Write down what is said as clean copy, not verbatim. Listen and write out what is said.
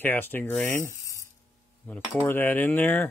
Castingrain. I'm going to pour that in there.